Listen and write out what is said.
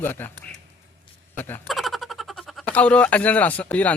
Kata. Kauro ajan.